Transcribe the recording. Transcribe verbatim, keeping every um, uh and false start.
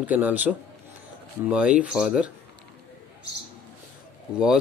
Can also my father was.